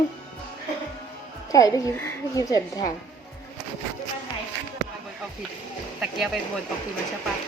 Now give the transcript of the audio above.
ใช่พี่กิฟใส่ผิดทาง ไปบนออฟฟิศตะเกียบไปบนออฟฟิศมาใช่ปะ